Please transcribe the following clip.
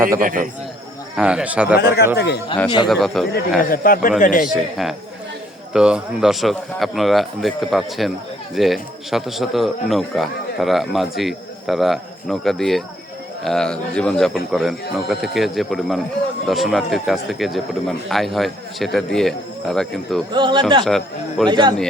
সাদা পাথর, হ্যাঁ সাদা পাথর, হ্যাঁ সাদা পাথর, হ্যাঁ আমরা নিয়ে এসেছি, হ্যাঁ। তো দর্শক আপনারা দেখতে পাচ্ছেন যে শত শত নৌকা, তারা মাঝি, তারা নৌকা দিয়ে জীবনযাপন করেন। নৌকা থেকে যে পরিমাণ দর্শনার্থীর কাছ থেকে যে পরিমাণ আয় হয় সেটা দিয়ে তারা কিন্তু সংসার পরিজন নিয়ে।